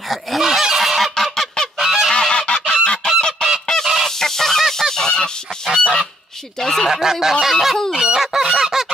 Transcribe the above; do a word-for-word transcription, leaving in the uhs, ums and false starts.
Her eggs. She doesn't really want me to look.